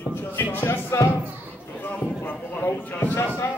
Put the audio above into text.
Kinshasa, bauti Kinshasa.